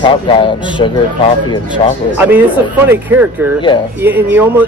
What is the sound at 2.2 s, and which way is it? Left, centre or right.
Speech, centre.